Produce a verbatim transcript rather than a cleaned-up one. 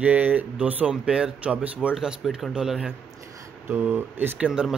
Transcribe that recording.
ये दो सौ एम्पेयर चौबीस वोल्ट का स्पीड कंट्रोलर है। तो इसके अंदर।